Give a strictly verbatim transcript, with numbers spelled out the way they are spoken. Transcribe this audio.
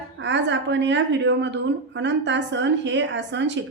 आज आपण या व्हिडिओमधून अनंतासन हे आसन शिक.